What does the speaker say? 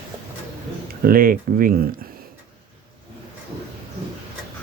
เลขวิ่ง